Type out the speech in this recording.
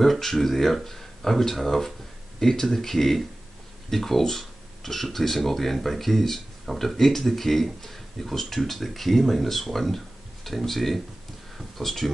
Were true there, I would have a to the k equals, just replacing all the n by k's, I would have a to the k equals 2 to the k minus 1 times a plus 2.